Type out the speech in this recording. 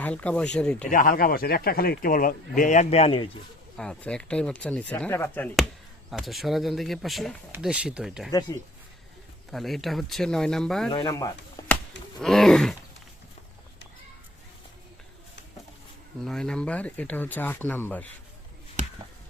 হালকা বয়সের এটা। এটা হালকা বসে, একটা খালি কেবল এক বেয়ানি হয়েছে। আচ্ছা, একটাই বাচ্চা নিচে না? একটা বাচ্চা নিচে। আচ্ছা, সরাজন দিকে পাশে দেশি তো এটা? দেশি। তাহলে এটা হচ্ছে 9 নাম্বার। 9 নাম্বার। 9 নাম্বার, এটা হচ্ছে 8 নাম্বার।